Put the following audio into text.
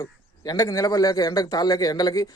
ఎండకి నిలబడలేక, ఎండకు తాళలేక, ఎండలకి.